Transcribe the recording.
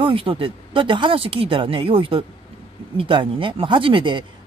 良い人って、だって話聞いたらね、良い人みたいにね、まあ、初めて。